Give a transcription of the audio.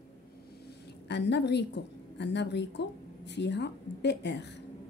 Un abricot، un abricot فيها BR.